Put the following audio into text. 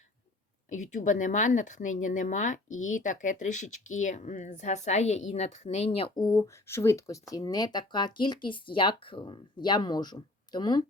Ютуба нема, натхнення нема, і таке трішечки згасає і натхнення у швидкості. Не така кількість, як я можу. Тому.